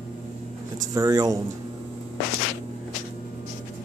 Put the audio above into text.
It's very old.